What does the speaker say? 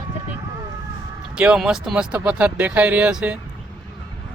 કેવા મસ્ત મસ્ત પથ્થર દેખાઈ રહ્યા છે.